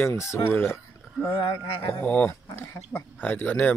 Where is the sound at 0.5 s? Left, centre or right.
Left.